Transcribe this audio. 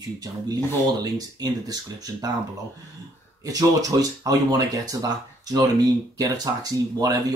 YouTube channel. We leave all the links in the description down below. It's your choice how you want to get to that. Do you know what I mean? Get a taxi, whatever you